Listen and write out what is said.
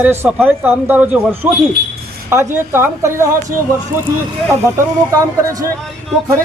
સફાઈ કામદારો જે વર્ષોથી આજે કામ કરી રહ્યા છે, વર્ષોથી આ ગટરોનું કામ કરે છે, તો ખરેખર.